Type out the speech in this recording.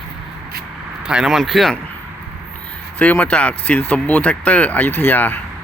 ถ่ายน้ำมันเครื่อง ซื้อมาจากสินสมบูรณ์แท็กเตอร์อยุธยา